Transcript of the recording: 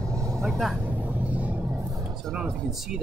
Like that. So I don't know if you can see